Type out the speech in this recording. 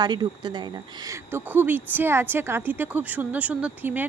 গাড়ি ঢুকতে দেয় না। তো খুব ইচ্ছে আছে কাঁথিতে খুব সুন্দর সুন্দর থিমের।